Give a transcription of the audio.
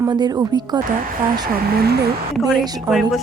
আমাদের অভিজ্ঞতা তা সম্বন্ধেও বেশ অনেক।